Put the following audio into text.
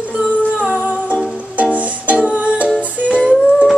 Go round. Confused.